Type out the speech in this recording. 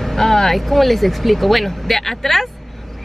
Ay, ¿cómo les explico? Bueno, de atrás.